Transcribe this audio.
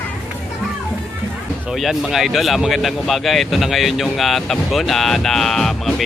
So yan mga idol, magandang umaga. Ito na ngayon yung Tabgon na mga